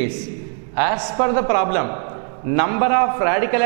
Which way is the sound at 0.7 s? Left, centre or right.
Centre.